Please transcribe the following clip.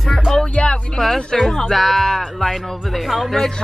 Oh yeah, we didn't Plus there's that line over there. How much?